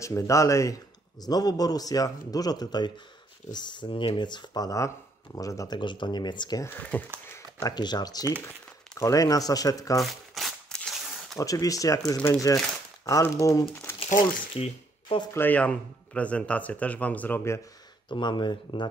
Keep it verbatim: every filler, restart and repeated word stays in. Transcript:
Lećmy dalej. Znowu Borussia. Dużo tutaj z Niemiec wpada. Może dlatego, że to niemieckie. Taki żarcik. Kolejna saszetka. Oczywiście jak już będzie album polski, powklejam. Prezentację też Wam zrobię. Tu mamy